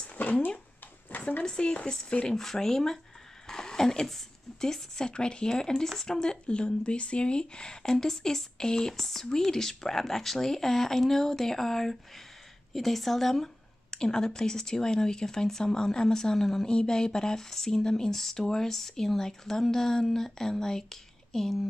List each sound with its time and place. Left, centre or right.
0.2 s speech: left
1.4 s speech: left
6.4 s speech: left; by 13.9 s centre
13.9 s speech: centre